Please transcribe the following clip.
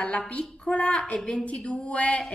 La piccola è 22.